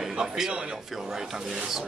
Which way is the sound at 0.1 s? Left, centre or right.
Centre.